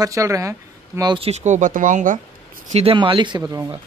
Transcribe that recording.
चल रहे हैं तो मैं उस चीज़ को बतवाऊंगा, सीधे मालिक से बतवाऊंगा।